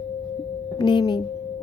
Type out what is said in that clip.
Naming.